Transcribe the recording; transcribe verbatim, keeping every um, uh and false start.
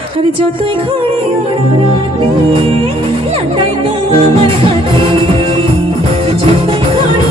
আর যতই ঘুরি রাতে, লাটাই তো আমার হাতে। যতই ঘুরি।